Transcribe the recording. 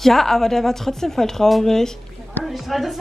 Ja, aber der war trotzdem voll traurig. Das